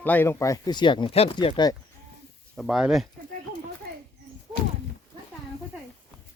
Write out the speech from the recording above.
ไล่ลงไปคือเสียกนี่แท่นเสียกได้ สบายเลย ไปพุ่งเขาใส่อันกู้อันหน้าตาเขาใส่